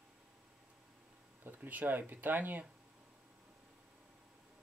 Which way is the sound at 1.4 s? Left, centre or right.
Right.